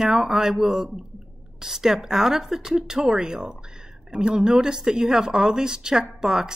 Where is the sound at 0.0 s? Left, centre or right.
Centre.